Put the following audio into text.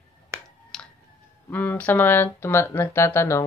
Sa mga nagtatanong.